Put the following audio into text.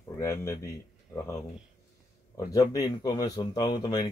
Programme में भी रहा हूँ और जब भी इनको मैं सुनता हूँ तो मैं।